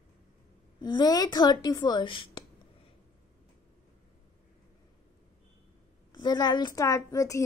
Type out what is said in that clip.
May 31st. Then I will start with